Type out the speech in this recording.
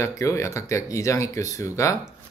대학교 약학대학 이장익 교수가